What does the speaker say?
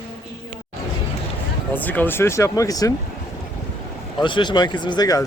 Azıcık alışveriş yapmak için alışveriş merkezimize geldik.